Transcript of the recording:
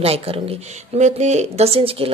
बुनाई करूँगी। मैं इतनी 10 इंच की।